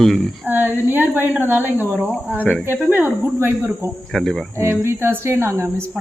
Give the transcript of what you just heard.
இது நியர்பைன்றதால இங்கே வரோம். அது எப்பவுமே ஒரு குட் வைப் இருக்கும். கண்டிப்பாக. எவ்ரி தேர்ஸ்டே நாங்கள் மிஸ்.